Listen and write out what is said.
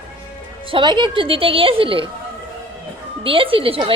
সবাইকে একটু দিতে গিয়েছিলে? দিয়েছিলে সবাই?